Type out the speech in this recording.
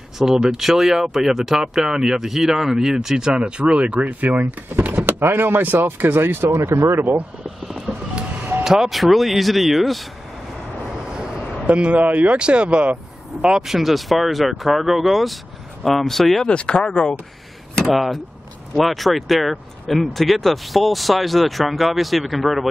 It's a little bit chilly out, but you have the top down, you have the heat on, and the heated seats on. It's really a great feeling. I know myself because I used to own a convertible. Top's really easy to use. And you actually have options as far as our cargo goes. So you have this cargo latch right there, and to get the full size of the trunk, obviously you have a convertible,